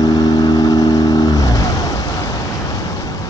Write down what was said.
(no speech)